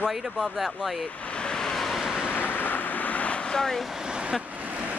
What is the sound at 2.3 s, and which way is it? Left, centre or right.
Vehicle, left.